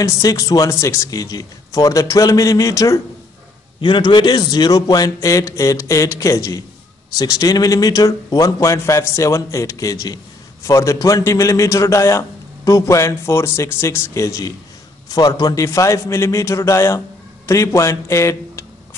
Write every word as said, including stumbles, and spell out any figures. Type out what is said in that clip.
six one six kilograms. For the twelve millimeter, unit weight is zero point eight eight eight kilograms. sixteen millimeter, one point five seven eight kilograms. For the twenty millimeter dia, two point four six six kilograms. For twenty-five millimeter dia, three point eight.